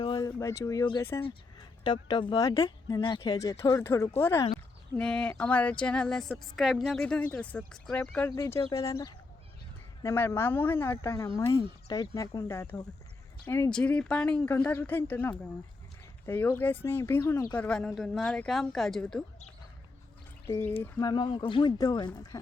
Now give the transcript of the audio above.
All બાજુ યોગેશ છે ને ટપ ટપ વાઢે ને નાખે છે થોડું થોડું કોરાણું. ને અમારા ચેનલને સબસ્ક્રાઈબ ન કીધું હોય તો સબસ્ક્રાઈબ કરી દેજો પહેલાં તો. ને મારા મામો હે ને અટાણા મહી ટાઈટના કુંડા ધોવે, એની જીરી પાણી ગંધારું થાય ને તો ન ગમે. તો યોગેશને ભીહુણું કરવાનું હતું ને મારે કામકાજ હતું, તે મારા મામો કે હું જ ધોવે નાખા.